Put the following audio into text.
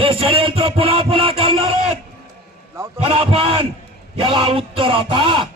हे षडयंत्र पुन्हा पुन्हा करणार आहेत, पण आपण याला उत्तर आता.